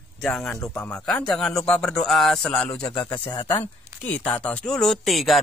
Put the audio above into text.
Jangan lupa makan, jangan lupa berdoa, selalu jaga kesehatan. Kita tos dulu. 3,